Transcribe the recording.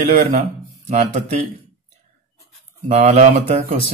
ഇതിൽ വരുന്ന 44-ാമത്തെ ക്വസ്റ്റ്യൻ.